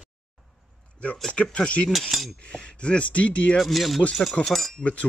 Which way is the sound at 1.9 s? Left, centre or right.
Centre.